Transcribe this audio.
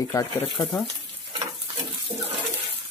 काट के रखा था।